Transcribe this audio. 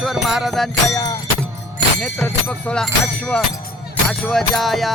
महाराजांच्या या नेत्रदीपक सोहळा अश्वच्या या.